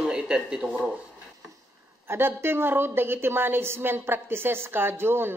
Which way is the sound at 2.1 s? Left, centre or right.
Right.